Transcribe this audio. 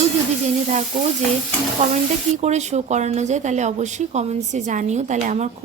যদি জেনে থাকো যে কমেন্টটা কী করে শো করানো যায়, তাহলে অবশ্যই কমেন্টসে জানিও, তাহলে আমার খুব।